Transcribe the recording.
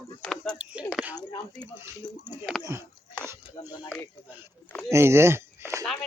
এই যে।